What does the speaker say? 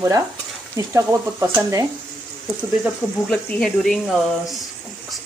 निष्ठा को बहुत बहुत पसंद है। तो सुबह जब उसको भूख लगती है ड्यूरिंग।